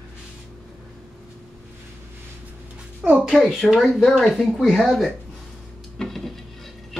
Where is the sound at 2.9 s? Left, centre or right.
Centre.